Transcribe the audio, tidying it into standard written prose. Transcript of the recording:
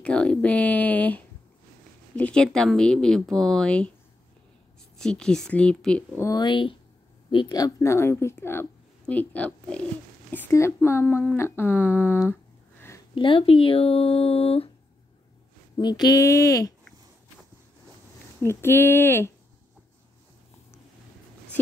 Ikaw, ibe. Likit ang baby boy. Sige, sleepy, oy. Wake up na, oy. Wake up. Wake up, oy. Sleep, mamang na, ah. Love you. Mickey. Mickey.